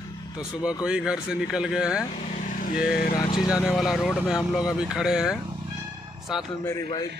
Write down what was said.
तो सुबह को ही घर से निकल गए हैं। ये रांची जाने वाला रोड में हम लोग अभी खड़े हैं, साथ में मेरी वाइफ।